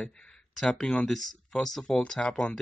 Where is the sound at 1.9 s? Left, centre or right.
Centre.